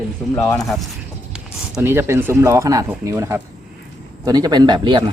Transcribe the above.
เป็นซุ้มล้อนะครับ ตัวนี้จะเป็นซุ้มล้อขนาด 6 นิ้วนะครับ ตัวนี้จะเป็นแบบเรียบนะ